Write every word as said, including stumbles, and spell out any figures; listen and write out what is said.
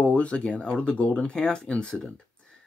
Again out of the golden calf incident.